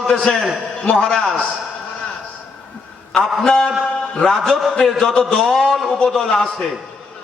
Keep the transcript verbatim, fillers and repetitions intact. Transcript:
বলতেছেন, মহারাজ, আপনার রাজত্বে যত দল উপদল আছে।